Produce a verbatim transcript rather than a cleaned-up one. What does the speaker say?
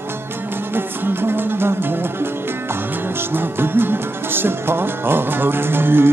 Αλλός να σε πάρει.